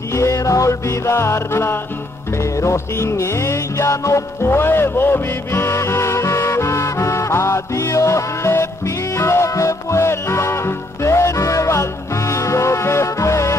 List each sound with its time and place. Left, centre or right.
0.1 s music: left